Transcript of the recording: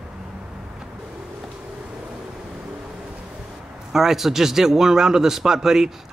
Alright, so just did one round of the spot putty.